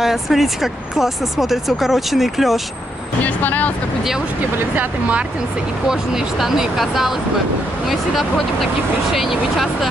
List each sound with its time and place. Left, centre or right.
0.0 s speech: centre
3.2 s speech: left
5.9 s speech: centre